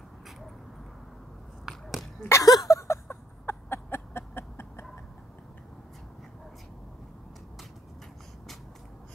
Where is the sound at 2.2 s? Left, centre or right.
Left.